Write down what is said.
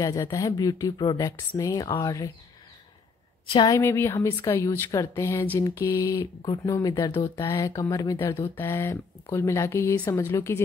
जाता है beauty products में और चाय में भी हम इसका यूज करते हैं। जिनके घुटनों में दर्द होता है, कमर में दर्द होता है, कुल मिला के ये समझ लो कि।